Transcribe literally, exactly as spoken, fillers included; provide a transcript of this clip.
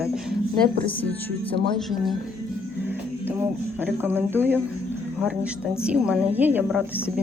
Не просвічуються майже ні. Тому рекомендую. Гарні штанці у мене є, я брати собі.